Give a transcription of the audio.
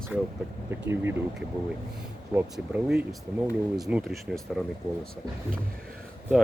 Це от такі відгуки були. Хлопці брали і встановлювали з внутрішньої сторони колеса. Так.